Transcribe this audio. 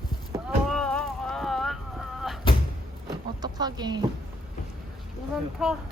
어떡하게. 우선 타.